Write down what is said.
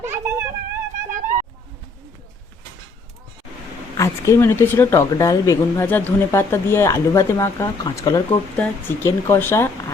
আজকের মেনুতে ছিল টক ডাল, বেগুন ভাজা, ধনে পাতা দিয়ে আলু ভাতে মাখা, কাঁচকলার কোপ্তা, চিকেন কষা।